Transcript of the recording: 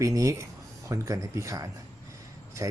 ปีนี้คนเกิดในปีขาล ใช้